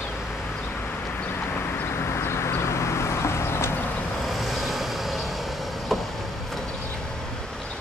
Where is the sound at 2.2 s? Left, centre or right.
Left.